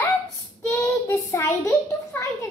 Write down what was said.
They decided to find